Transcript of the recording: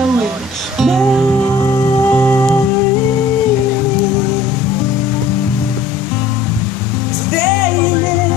Marry me. Stay.